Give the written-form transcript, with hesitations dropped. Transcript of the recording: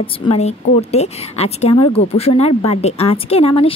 মানে করতে। আজকে আমার গোপুসোনার বার্থডে, আজকে না মানে।